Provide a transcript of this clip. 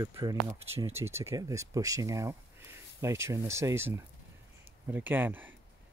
Good pruning opportunity to get this bushing out later in the season. But again,